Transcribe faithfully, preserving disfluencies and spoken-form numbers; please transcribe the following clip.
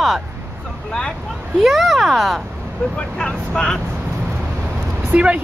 Some black ones? Yeah. With what kind of spots? See right